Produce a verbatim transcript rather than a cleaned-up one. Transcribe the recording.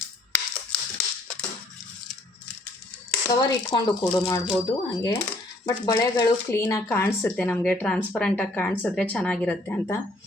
Cover ಇಟ್ಕೊಂಡು ಕೂಡ ಮಾಡ್ಬೋದು ಹಾಗೆ. ಬಟ್ ಬಳೆಗಳು ಕ್ಲೀನಾಗಿ ಕಾಣಿಸುತ್ತೆ ನಮಗೆ, ಟ್ರಾನ್ಸ್ಪರೆಂಟಾಗಿ ಕಾಣಿಸಿದ್ರೆ ಚೆನ್ನಾಗಿರುತ್ತೆ ಅಂತ.